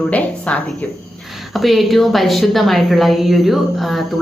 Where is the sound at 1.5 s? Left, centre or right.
Centre.